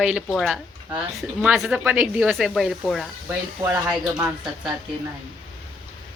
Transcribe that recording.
बैलपोळा. हा? माणसाचा पण एक दिवस आहे बैलपोळा. बैलपोळा हाय ग माणसाचा, ते नाही.